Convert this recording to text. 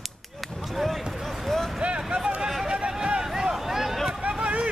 Acaba aí, acaba aí!